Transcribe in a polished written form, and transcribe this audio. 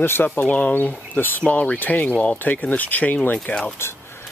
This up along the small retaining wall, taking this chain link out.